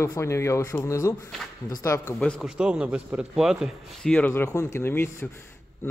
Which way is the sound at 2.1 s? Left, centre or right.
Centre.